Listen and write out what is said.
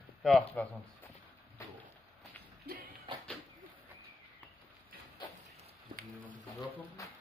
Ja, lass uns. So. Hier noch ein bisschen höher pumpen.